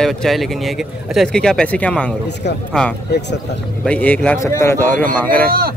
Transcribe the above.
बच्चा है, लेकिन ये है कि अच्छा इसके क्या पैसे क्या मांग रहे हो? इसका? हाँ। 1.70। भाई 1,70,000 रुपये मांग रहा है।